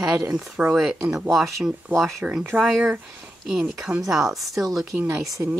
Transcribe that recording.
Ahead and throw it in the washer and dryer, and it comes out still looking nice and